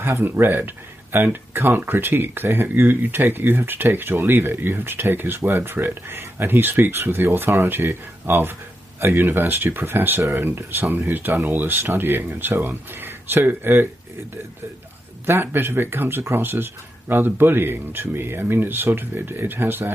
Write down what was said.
Haven't read and can't critique. You have to take it or leave it. You have to take his word for it. And he speaks with the authority of a university professor and someone who's done all this studying and so on. So that bit of it comes across as rather bullying to me. I mean, it's sort of, it has that.